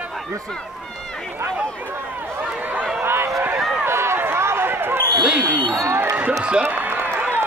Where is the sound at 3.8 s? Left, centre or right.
Right.